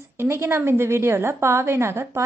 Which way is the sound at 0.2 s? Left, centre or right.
Right.